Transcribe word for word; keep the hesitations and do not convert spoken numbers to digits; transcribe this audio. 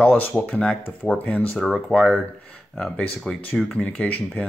Trellis will connect the four pins that are required, uh, basically two communication pins.